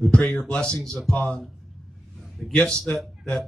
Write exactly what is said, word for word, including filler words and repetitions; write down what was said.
We pray your blessings upon the gifts that, that.